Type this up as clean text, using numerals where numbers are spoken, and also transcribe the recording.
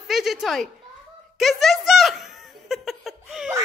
Fidget toy. ¿Qué es eso?